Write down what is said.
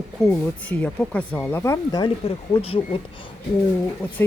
Коло ці я показала вам. Далі переходжу от у оцей.